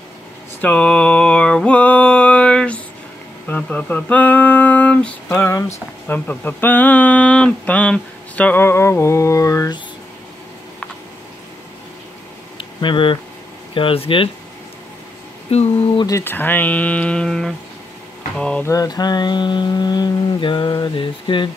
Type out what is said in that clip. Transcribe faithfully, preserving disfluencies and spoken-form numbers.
Star Wars. Bum, bum, bum, bum, bums, bum, bum, bum, bum, bum. Star Wars. Remember, God is good. All the time. All the time. God is good.